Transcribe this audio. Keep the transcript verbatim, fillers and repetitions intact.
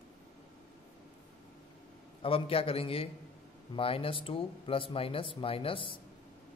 अब हम क्या करेंगे minus two plus minus minus.